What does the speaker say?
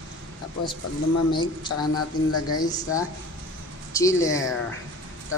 Tapos pag lumamig, tsaka natin lagay sa chiller.